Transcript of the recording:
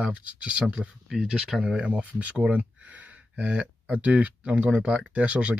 I've just simply, you just can't write him off from scoring. I'm going to back Dessers.